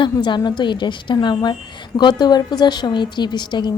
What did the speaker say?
জানো তো এই ড্রেসটা না আমার গতবার পূজার সময় এই থ্রি পিসটা।